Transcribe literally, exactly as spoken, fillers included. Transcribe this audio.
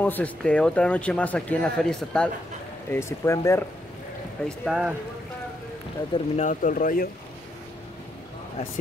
Este, otra noche más aquí en la Feria Estatal. Eh, si pueden ver, ahí está, está terminado todo el rollo. Así.